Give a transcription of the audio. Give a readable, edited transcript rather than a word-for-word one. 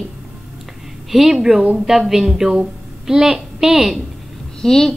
He broke the window pane. He